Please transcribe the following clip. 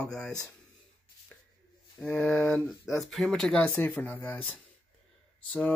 Guys. And that's pretty much I gotta say for now, guys. So.